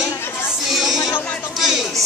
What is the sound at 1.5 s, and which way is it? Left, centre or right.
Speech, centre.